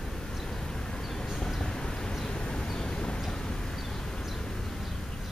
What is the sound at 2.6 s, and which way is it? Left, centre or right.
Vehicle, centre.